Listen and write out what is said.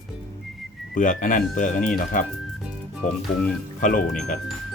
เปลือกอันนั้นเปลือกอันนี้เนาะครับ ผงปรุงพะโล้นี่ก็